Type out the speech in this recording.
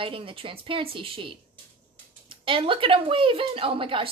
The transparency sheet. And look at them waving. Oh my gosh.